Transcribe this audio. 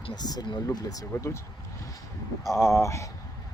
Нас сильно люблять і ведуть. А.